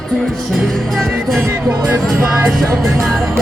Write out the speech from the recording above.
Тишина, коли буває, що.